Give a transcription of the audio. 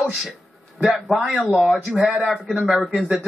Notion that by and large you had African Americans that